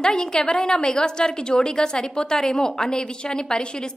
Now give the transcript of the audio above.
ఇంకెవరైనా మెగాస్టార్ కి జోడీగా సరిపోతారేమో అనే విషయాన్ని పరిశీలిస్తున్నారు.